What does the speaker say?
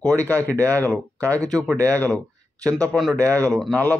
కోడికాకి డేగలు, కాకిచూపు డేగలు, చింతపండు డేగలు, నల్ల.